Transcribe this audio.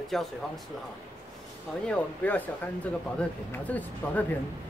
浇水方式哈，因为我们不要小看这个宝特瓶啊，这个宝特瓶。